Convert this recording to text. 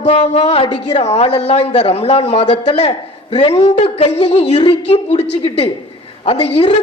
டப்பாவா அடிக்கிற ஆளெல்லாம் இந்த ரம்லான் மாதத்துல ரெண்டு கையையும் இறுக்கி புடிச்சுக்கிட்டு அந்த இரு